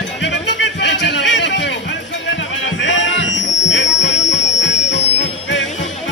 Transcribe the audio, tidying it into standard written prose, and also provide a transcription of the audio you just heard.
Que me toquen Échale, Barroco. Al son de la balacera. Estoy contando unos pesos.